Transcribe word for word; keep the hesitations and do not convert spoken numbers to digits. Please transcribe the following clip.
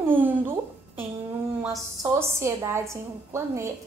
Mundo, em uma sociedade, em um planeta.